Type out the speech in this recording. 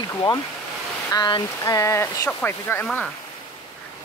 One and Shockwave for Drayton Manor.